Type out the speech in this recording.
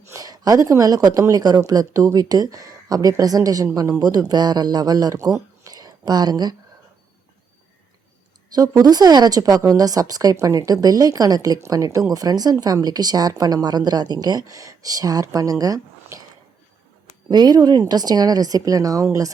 அதுக்கு மேலே கொத்தமல்லி கருவேப்பிலை தூவிட்டு அப்படியே ப்ரெசன்டேஷன் பண்ணும்போது வேறு லெவலில் இருக்கும் பாருங்கள். ஸோ புதுசாக யாராச்சும் பார்க்கணும் தான் சப்ஸ்கிரைப் பண்ணிவிட்டு பெல் ஐக்கானை கிளிக் பண்ணிவிட்டு உங்கள் ஃப்ரெண்ட்ஸ் அண்ட் ஃபேமிலிக்கு ஷேர் பண்ண மறந்துடாதீங்க. ஷேர் பண்ணுங்கள். வேறொரு இன்ட்ரெஸ்டிங்கான ரெசிப்பியில் நான் உங்களை.